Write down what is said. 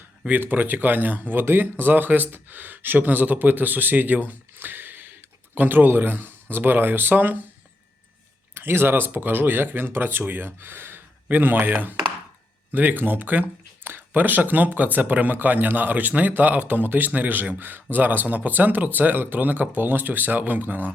Від протікання води захист, щоб не затопити сусідів. Контролери збираю сам. І зараз покажу, як він працює. Він має дві кнопки. Перша кнопка — це перемикання на ручний та автоматичний режим. Зараз вона по центру, це електроніка повністю вся вимкнена.